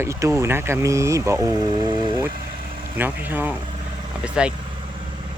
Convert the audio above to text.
อีตู่นะก็มีบ่ โอ้ เนาะพี่น้อง เอาไปใส่